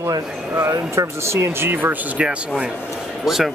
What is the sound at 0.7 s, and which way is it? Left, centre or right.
Speech, right.